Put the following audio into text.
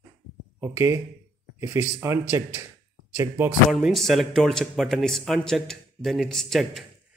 Okay, if it's unchecked, checkbox 1 means select all check button is unchecked, then it's checked.